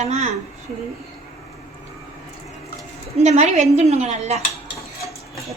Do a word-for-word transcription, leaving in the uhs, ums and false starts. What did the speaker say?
ஆமாம், சுடி இந்த மாதிரி வெந்துடணுங்க நல்லா.